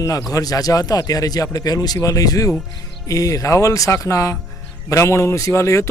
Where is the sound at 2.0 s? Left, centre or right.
Left.